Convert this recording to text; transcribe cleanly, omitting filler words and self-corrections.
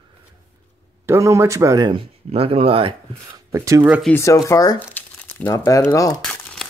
Don't know much about him, not going to lie. But two rookies so far, not bad at all.